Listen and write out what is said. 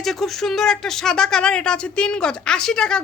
যে খুব সুন্দর একটা সাদা কালার, এটা আছে 3 গজ, 80 টাকা।